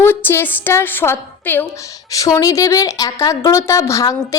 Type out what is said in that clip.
চেষ্টা সত্ত্বেও শনিদেবের একাগ্রতা ভাঙতে।